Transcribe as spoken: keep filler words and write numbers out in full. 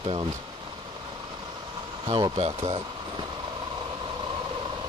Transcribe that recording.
Bound. How about that?